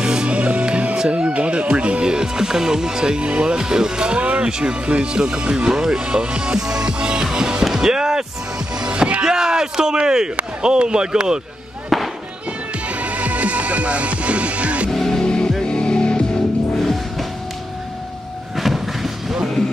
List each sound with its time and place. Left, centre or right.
0.0 s music: right
0.9 s speech: right
7.3 s music: right
10.6 s speech: right
11.9 s fireworks: centre
12.8 s music: right
14.9 s music: centre
15.1 s music: left
16.7 s music: centre
18.6 s vehicle: centre